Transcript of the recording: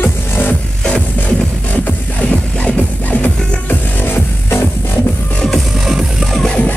(no speech)